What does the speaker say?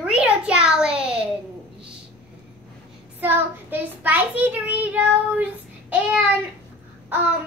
Dorito Challenge. So there's spicy Doritos and